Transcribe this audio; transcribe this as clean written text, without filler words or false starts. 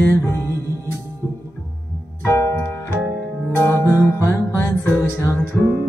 里，我们缓缓走向土。